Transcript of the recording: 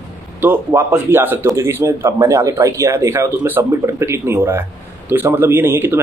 तो वापस भी आ सकते हो, क्योंकि इसमें अब मैंने आगे ट्राई किया है, देखा है, तो उसमें सबमिट बटन पर क्लिक नहीं हो रहा है। तो इसका मतलब ये नहीं है कि तुम्हें।